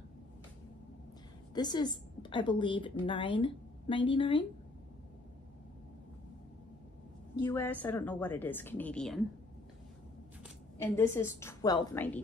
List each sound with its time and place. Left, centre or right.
1.5 s a woman's voice: centre
7.4 s speech: centre
10.8 s a woman's voice: centre